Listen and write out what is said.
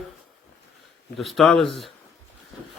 Достали з.